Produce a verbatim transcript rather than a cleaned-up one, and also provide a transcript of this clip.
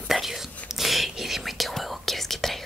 Comentarios y dime qué juego quieres que traiga.